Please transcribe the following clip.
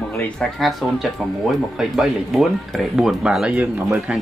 មកលេខសាខា076 23លេខ4ការ៉េ4។ បាទឥឡូវយើងមកមើលខាង